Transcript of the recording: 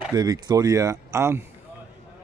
De Victoria A.